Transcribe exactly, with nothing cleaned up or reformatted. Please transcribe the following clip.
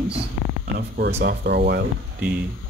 And of course, after a while, the